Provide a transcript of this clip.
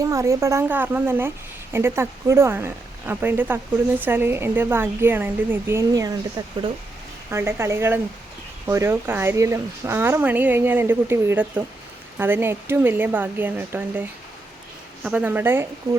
അറിയപ്പെടാൻ കാരണം തന്നെ എന്റെ തക്കുടുവാണ്. അപ്പോൾ എന്റെ തക്കുടു എന്ന് വെച്ചാൽ എന്റെ ഭാഗ്യമാണ്, എന്റെ നിധി തന്നെയാണ് എന്റെ തക്കുടു. അവളുടെ കളികളും ഓരോ കാര്യങ്ങളും 6 മണി കഴിഞ്ഞാൽ എന്റെ കുട്ടി വീടെത്തും. അതന്നെ ഏറ്റവും വലിയ ഭാഗ്യമാണ് കേട്ടോ എന്റെ. അപ്പോൾ നമ്മുടെ കൂടെ.